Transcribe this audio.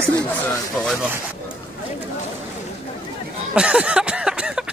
Fall over.